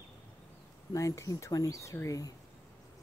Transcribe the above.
1923.